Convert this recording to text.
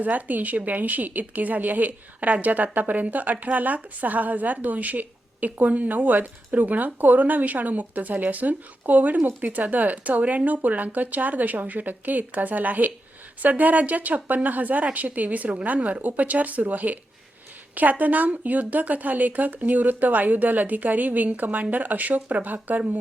382 इतकी झाली आहे. राज्यात आतापर्यंत 18,06,289 रुग्ण कोरोना विषाणूमुक्त झाले असून कोविड मुक्तीचा दर 94.4% इतका झाला आहे. सध्या राज्यात 56,823 रुग्णांवर उपचार सुरू आहे. ख्यातनाम युद्धकथालेखक, निवृत्त वायुदल अधिकारी विंग कमांडर अशोक प्रभाकर.